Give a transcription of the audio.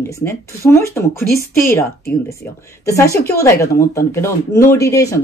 ですね。その人もクリス・テイラーって言うんですよ。で、最初兄弟かと思ったんだけど、 No relation。